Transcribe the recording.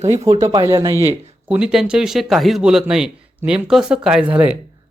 एकही फोटो पाहिला नाहीये, कुणी त्यांच्याविषयी काहीच बोलत नाही. नेमकं असं काय झालंय?